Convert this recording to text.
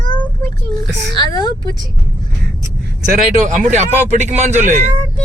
அதோ பூச்சி. சரி ரைட்டு, அம்முட்டி அப்பாவை பிடிக்குமான்னு சொல்லு.